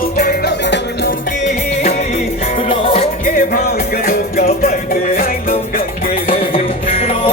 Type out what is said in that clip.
বইনামি তোর নাম কি? রঙে ভাঙ্গা নৌকা বাইতে আইলাম গাঙ্গে।